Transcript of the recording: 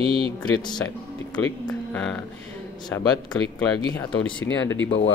Grid Site, diklik. Nah, sahabat klik lagi, atau di sini ada di bawah.